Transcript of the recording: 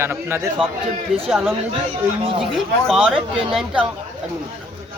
আপনাদের? সবচেয়ে বেশি আনন্দ এই মিউজিকই পাওয়ারের 10 9টা।